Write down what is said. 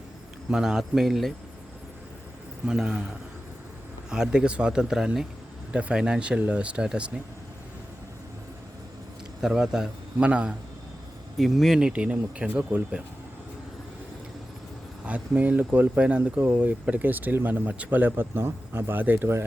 మన ఆత్మీయుల్ని, మన ఆర్థిక స్వాతంత్రాన్ని, అంటే ఫైనాన్షియల్ స్టేటస్ని, తర్వాత మన ఇమ్యూనిటీని ముఖ్యంగా కోల్పోయాం. ఆత్మీయుల్ని కోల్పోయినందుకు ఇప్పటికే స్టిల్ మనం మర్చిపోలేకపోతున్నాం. ఆ బాధ.